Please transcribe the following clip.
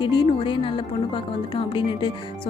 திடீர்னு ஒரே நாளில் பொண்ணு பார்க்க வந்துட்டோம் அப்படின்னுட்டு. ஸோ.